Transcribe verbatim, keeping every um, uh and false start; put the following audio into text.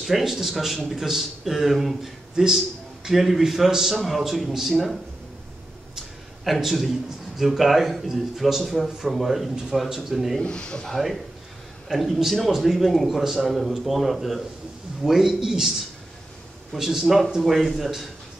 Strange discussion because um, this clearly refers somehow to Ibn Sina and to the, the guy, the philosopher from where Ibn Tufail took the name of Hayy. And Ibn Sina was living in Khorasan and was born up the way east, which is not the way that